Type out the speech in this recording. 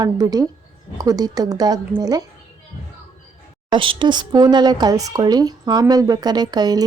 ಮಾಡಿಬಿಡಿ. ಕುದಿ ತೆಗ್ದಾದ್ಮೇಲೆ ಫಸ್ಟು ಸ್ಪೂನಲ್ಲೇ ಕಲಿಸ್ಕೊಳ್ಳಿ, ಆಮೇಲೆ ಬೇಕಾದ್ರೆ ಕೈಲಿ.